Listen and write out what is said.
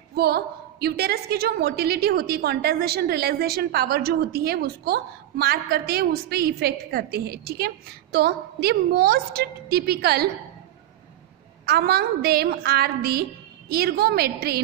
वो यूटेरस की जो मोटिलिटी होती है, contraction relaxation power जो होती है उसको मार्क करते हैं, उस पर इफेक्ट करते हैं, ठीक है। तो the most typical among them are the ergometrine.